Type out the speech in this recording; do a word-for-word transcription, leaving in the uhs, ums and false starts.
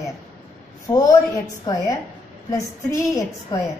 Four x square plus three x square.